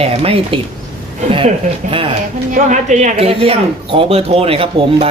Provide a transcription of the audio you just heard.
ไม่ติดนะฮะ ต้องหาเจ๊เอี้ยง เจ๊เอี้ยงขอเบอร์โทรหน่อยครับผม